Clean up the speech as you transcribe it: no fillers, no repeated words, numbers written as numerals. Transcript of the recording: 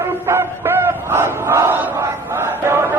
তাকবীর।